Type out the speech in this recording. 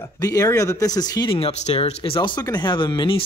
The area that this is heating upstairs is also going to have a mini